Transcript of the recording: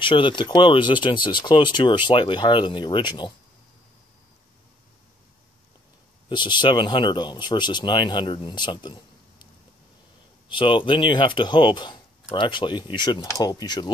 Make sure that the coil resistance is close to or slightly higher than the original. This is 700 ohms versus 900 and something. So then you have to hope, or actually you shouldn't hope, you should